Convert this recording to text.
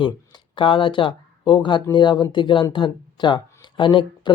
काळाच्या ओघात लीलावती ग्रंथाच्या अनेक.